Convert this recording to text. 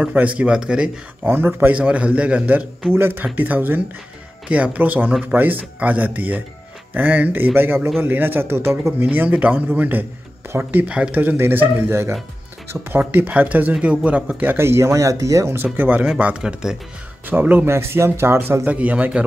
Road price की बात करें, on road price हमारे हल्दिया के अंदर 2,30,000 के approx on road price आ जाती है। एंड ये बाइक आप लोग अगर लेना चाहते हो तो आप लोग का मिनिमम जो डाउन पेमेंट है 45,000 देने से मिल जाएगा। सो 45,000 के ऊपर आपका क्या क्या EMI आती है उन सब के बारे में बात करते हैं। सो आप लोग मैक्सिमम 4 साल तक EMI।